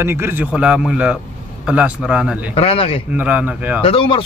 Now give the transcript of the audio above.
ګرځي، خو لا موږ له په لاس نه رانه لې. رانغې؟ نه رانغې. د عمر.